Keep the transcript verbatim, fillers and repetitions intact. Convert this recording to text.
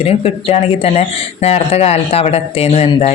കിട്ടുകയാണെങ്കിൽ തന്നെ നേരത്തെ കാലത്ത് അവിടെ എത്തേന്നു എന്തായാലും.